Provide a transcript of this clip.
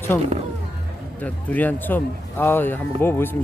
처음, 자, 두리안 처음, 아, 예, 한번 먹어보겠습니다.